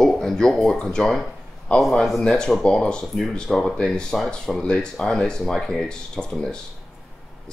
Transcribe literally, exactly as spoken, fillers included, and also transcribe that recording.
And Jordbro conjoin, outline the natural borders of newly discovered Danish sites from the late Iron Age and Viking Age Toftum Næs.